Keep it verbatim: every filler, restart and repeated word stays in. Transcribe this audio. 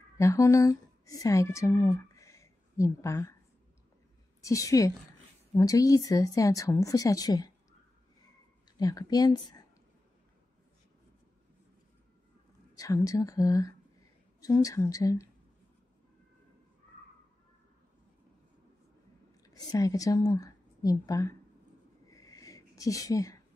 然后呢，下一个针目引拔，继续，我们就一直这样重复下去，两个辫子，长针和中长针，下一个针目引拔，继续。